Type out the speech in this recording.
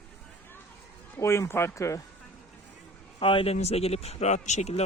Oyun parkı. Ailenizle gelip rahat bir şekilde.